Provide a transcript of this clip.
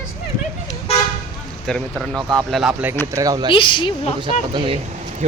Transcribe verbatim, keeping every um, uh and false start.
तर मित्रांनो, का आपल्याला आपला एक मित्र गावलाय, बघू शकता तुम्ही.